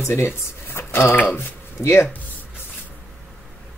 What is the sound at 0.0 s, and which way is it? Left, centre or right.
Speech, left.